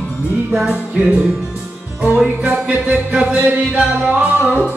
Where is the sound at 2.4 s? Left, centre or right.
Right.